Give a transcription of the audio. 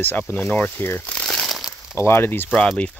Up in the north here, a lot of these broadleaf